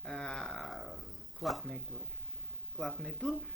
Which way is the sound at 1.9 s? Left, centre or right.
Left.